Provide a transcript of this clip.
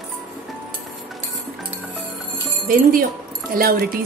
வெந்தயம் நல்லா ஒரு டீ.